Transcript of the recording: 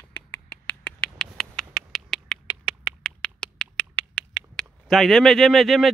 Tak jdeme, jdeme, jdeme.